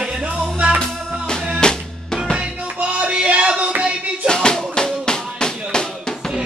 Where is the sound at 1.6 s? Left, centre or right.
Centre.